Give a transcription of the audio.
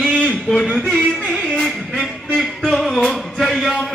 പൊരുതി നീ നിന്നിട്ടോ ജയം.